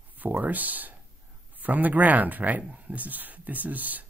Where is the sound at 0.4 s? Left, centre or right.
Right.